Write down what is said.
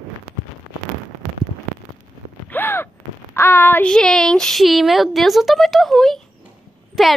Ah, gente, meu Deus, eu tô muito ruim. Pera.